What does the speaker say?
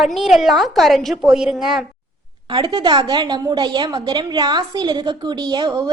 கண்ணீரெல்லாம் கரைஞ்சு போயிருங்க. அடுத்ததாக நம்முடைய மகரம் ராசியில் இருக்கக்கூடிய ஒவ்வொரு